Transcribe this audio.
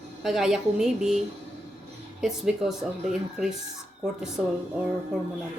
Kagaya ko maybe, it's because of the increased cortisol or hormonal.